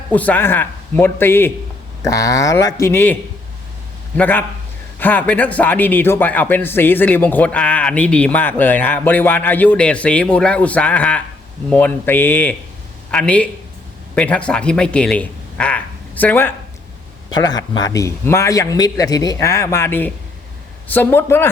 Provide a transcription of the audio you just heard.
อุตสาหะมนตรีกาลกินี นะครับ หากเป็นทักษะดีๆทั่วไปเอาเป็นสีสิริมงคลอันนี้ดีมากเลยนะฮะบริวารอายุเดชสีมูลอุตสาหะมนตรี อันนี้ เป็นทักษะที่ไม่เกเร แสดงว่า พระรหัสมาดี มาอย่างมิตรแหละทีนี้มาดี สมมติพระร